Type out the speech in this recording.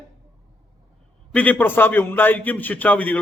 വിധി പ്രസ്താവ്യം ഉണ്ടായിരിക്കും, ശിക്ഷാവിധികൾ.